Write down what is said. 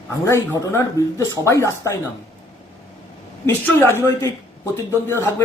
আমরা এই ঘটনার বিরুদ্ধে সবাই রাস্তায় নামি। নিশ্চয়ই রাজনৈতিক প্রতিদ্বন্দ্বিতা থাকবে।